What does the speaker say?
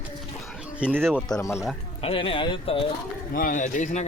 కిందిదే పోతారా మళ్ళా? అదే అదే చేసినాక.